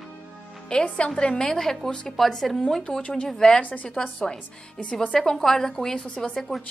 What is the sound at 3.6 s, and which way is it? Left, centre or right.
Speech, left.